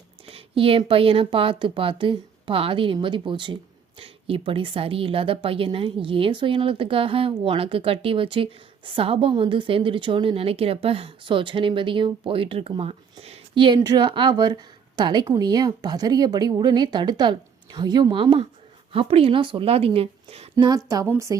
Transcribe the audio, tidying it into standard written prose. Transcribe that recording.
என் பையனை பார்த்து பார்த்து பாதி நிம்மதி போச்சு. இப்படி சரியில்லாத பையனை ஏன் சுயநலத்துக்காக உனக்கு கட்டி வச்சு சாபம் வந்து சேர்ந்துடுச்சோன்னு நினைக்கிறப்ப சொச்ச நிம்மதியும் போயிட்டுருக்குமா என்று அவர் தலைக்குனிய பதறியபடி உடனே தடுத்தாள். ஐயோ மாமா, அப்படியெல்லாம் சொல்லாதீங்க. நான் தவம் செய்ய.